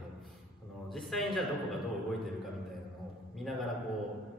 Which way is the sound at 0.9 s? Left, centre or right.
Centre.